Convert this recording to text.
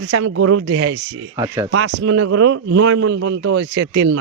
আমি গরু দেখাইছি। আচ্ছা। 5 মনে গরু 9 মন পর্যন্ত হয়েছে 3 মাস।